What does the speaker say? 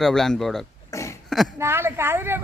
Plan போட. நாலு கதிரை.